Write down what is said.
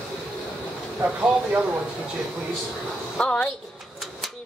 Now call the other one, TJ, please. Alright.